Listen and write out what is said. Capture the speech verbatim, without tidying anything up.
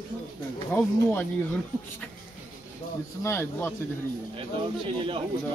Говно, а не игрушка. И цена и двадцать гривен. Это вообще не лягушка.